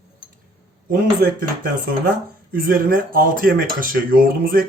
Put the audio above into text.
Unumuzu ekledikten sonra üzerine 6 yemek kaşığı yoğurdumuzu